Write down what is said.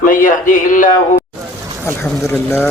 من يهده الله আলহামদুলিল্লাহ।